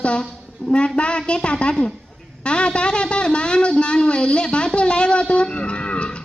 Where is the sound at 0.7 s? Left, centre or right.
Left.